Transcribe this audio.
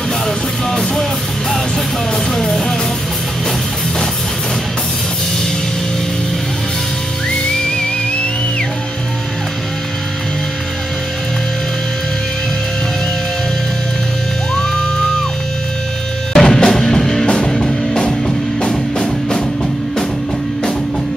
Gotta sink or swim, gotta sink or swim.